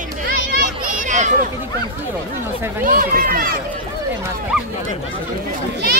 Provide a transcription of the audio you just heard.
È quello che dico anch'io, lui non serve a niente che piglia. Ma sta pigliando.